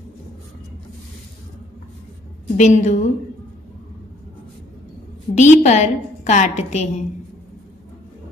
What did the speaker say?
बिंदु डी पर काटते हैं।